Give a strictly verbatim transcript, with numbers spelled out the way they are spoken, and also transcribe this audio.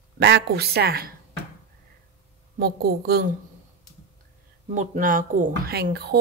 ba củ sả, một củ gừng, một củ hành khô.